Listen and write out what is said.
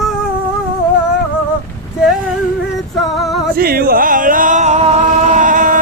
जेवीचा जिव्हाळा.